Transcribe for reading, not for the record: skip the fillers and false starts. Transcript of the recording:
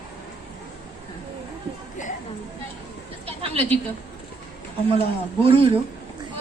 थांबलं तिथं. मला बोर होईल हो.